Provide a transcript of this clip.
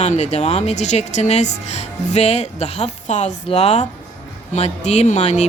Devam edecektiniz ve daha fazla maddi manevi.